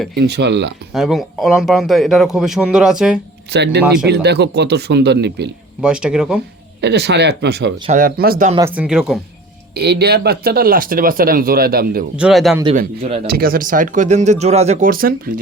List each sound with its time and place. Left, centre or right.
0.2 s speech: right
0.9 s a man's voice: centre
3.5 s speech: right
5.8 s a man's voice: centre
6.8 s speech: right
7.9 s speech: right
8.5 s a man's voice: centre
9.7 s speech: right
12.1 s a man's voice: centre
13.0 s speech: right
13.2 s speech: right